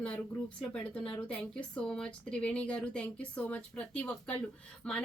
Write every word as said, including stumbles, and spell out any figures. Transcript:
గ్రూప్స్లో పెడుతున్నారు. Thank you so much Triveni గారు, thank you so much. ప్రతి ఒక్కళ్ళు మన.